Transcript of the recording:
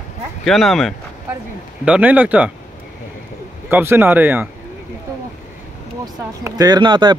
क्या नाम है? डर नहीं लगता? कब से नहा रहे हैं यहाँ? तो वो साथ है। तैरना आता है?